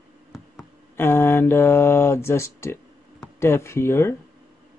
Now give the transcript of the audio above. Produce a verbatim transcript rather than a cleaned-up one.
and uh, just tap here.